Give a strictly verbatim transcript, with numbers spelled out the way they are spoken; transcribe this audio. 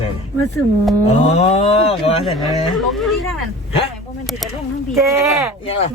มาซื้อหมู อ๋อก็ว่าเสร็จไหม ลงอยู่ที่ทางนั้น ฮะ บ่แม่นสิไปลงทางพี่ เจ๊ ยังล่ะ